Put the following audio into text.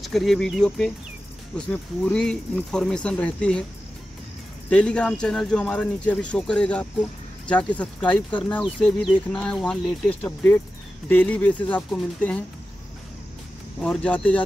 करिए वीडियो पे, उसमें पूरी इंफॉर्मेशन रहती है। टेलीग्राम चैनल जो हमारा नीचे अभी शो करेगा, आपको जाके सब्सक्राइब करना है, उससे भी देखना है, वहाँ latest update daily basis आपको मिलते हैं। और जाते जाते।